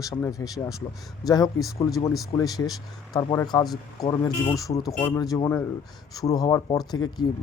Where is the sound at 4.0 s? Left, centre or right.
Centre.